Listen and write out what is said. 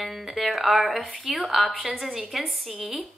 And there are a few options, as you can see.